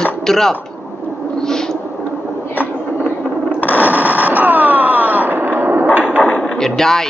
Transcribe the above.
Trap. You die.